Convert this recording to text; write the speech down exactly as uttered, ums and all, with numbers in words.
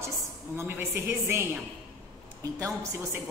O nome vai ser Resenha. Então, se você